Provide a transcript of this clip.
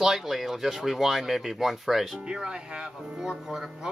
Slightly, it'll just rewind maybe one phrase. Here I have a 4-chord approach.